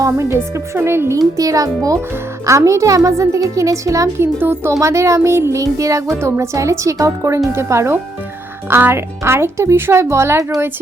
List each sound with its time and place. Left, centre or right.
0.0 s speech: right
1.4 s a child's voice: right
2.5 s a child's voice: right
4.2 s a child's voice: right
4.8 s a child's voice: right
6.2 s speech: right